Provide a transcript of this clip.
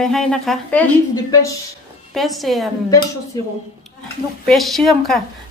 ให้นะคะ Pêche. Oui, c'est des pêches. Pêche. Pêche au sirop. ลูก pêche เชื่อมค่ะ.